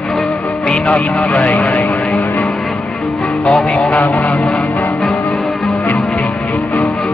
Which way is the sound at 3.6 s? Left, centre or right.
Centre.